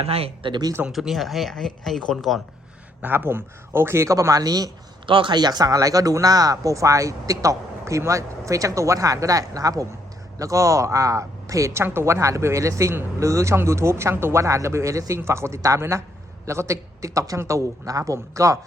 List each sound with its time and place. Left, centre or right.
0.9 s speech: centre
3.0 s speech: right
5.3 s speech: right
5.7 s speech: right